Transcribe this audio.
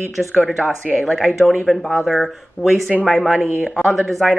Just go to Dossier. Like, I don't even bother wasting my money on the designer.